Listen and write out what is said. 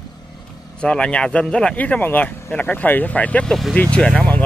Do là nhà dân rất là ít đó mọi người, nên là các thầy sẽ phải tiếp tục di chuyển đó mọi người.